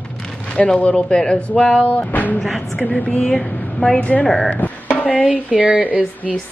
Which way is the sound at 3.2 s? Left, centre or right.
Centre.